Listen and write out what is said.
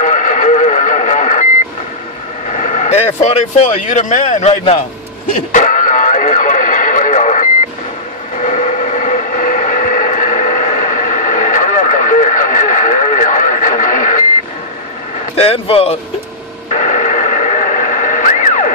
Hey, 44, you the man right now. No, you call anybody else. I'm not the best, I'm just very hard to beat. 10-4.